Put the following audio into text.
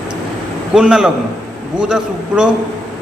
কন্যা লগ্ন, বুধ আর শুক্র।